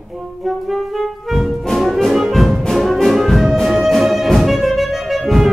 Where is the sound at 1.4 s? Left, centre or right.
Centre.